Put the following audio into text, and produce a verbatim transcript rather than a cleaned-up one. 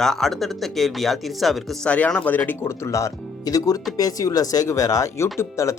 அடுத்தடுத்த கேள்வியால் த்ரிஷாவிற்கு சரியான பதிலடி கொடுத்துள்ளார். இது குறித்து பேசியுள்ள சேகுவேரா யூடியூப் தளத்தில்.